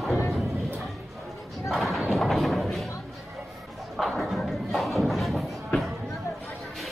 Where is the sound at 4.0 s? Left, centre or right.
Centre.